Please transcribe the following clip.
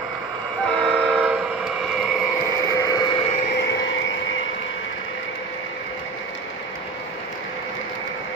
(no speech)